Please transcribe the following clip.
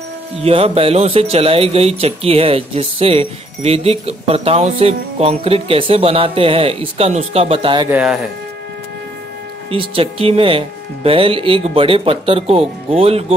यह बैलों से चलाई गई चक्की है, जिससे वैदिक प्रथाओं से कंक्रीट कैसे बनाते हैं इसका नुस्खा बताया गया है। इस चक्की में बैल एक बड़े पत्थर को गोल।